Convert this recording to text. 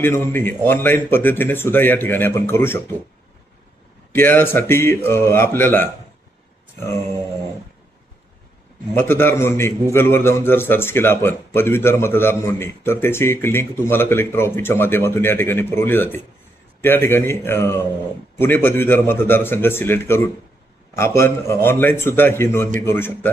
नोंदणी ऑनलाईन पद्धतीने सुद्धा या ठिकाणी आपण करू शकतो. त्यासाठी आपल्याला मतदार नोंदणी गुगलवर जाऊन जर सर्च केला आपण पदवीधर मतदार नोंदणी, तर त्याची एक लिंक तुम्हाला कलेक्टर ऑफिसच्या माध्यमातून या ठिकाणी पुरवली जाते. त्या ठिकाणी पुणे पदवीधर मतदारसंघ सिलेक्ट करून आपण ऑनलाईन सुद्धा ही नोंदणी करू शकता.